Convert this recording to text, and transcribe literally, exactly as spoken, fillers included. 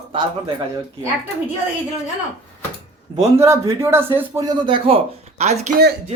তারপর দেখা যাবে কি হয়। একটা ভিডিও দেখেছিলাম জানো। বন্ধুরা, ভিডিওটা শেষ পর্যন্ত দেখো। আজকে যে।